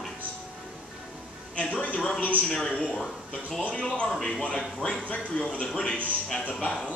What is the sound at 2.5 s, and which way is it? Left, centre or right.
Speech, centre.